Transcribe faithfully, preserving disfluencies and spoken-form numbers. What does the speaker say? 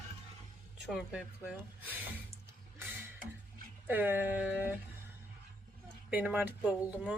Çorba yapılıyor. Ee, benim artık bavulumu